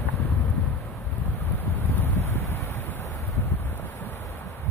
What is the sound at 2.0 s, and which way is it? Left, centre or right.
Wind, left.